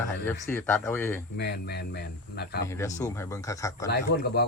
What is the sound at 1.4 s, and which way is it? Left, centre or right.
Speech, left.